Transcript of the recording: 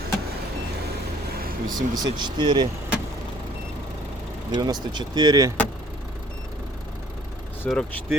84, 94, 44.